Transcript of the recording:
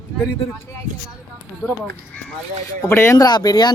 ఇప్పుడు ఏంద్రా బిర్యానీ?